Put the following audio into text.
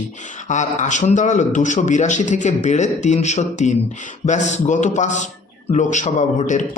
আর আসন দাঁড়ালো 282 থেকে বেড়ে 303। ব্যাস, গত 5 লোকসভা ভোটের।